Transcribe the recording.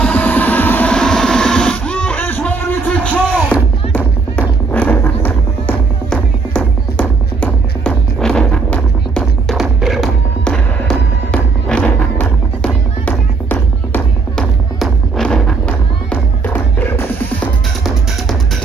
Who is ready to jump?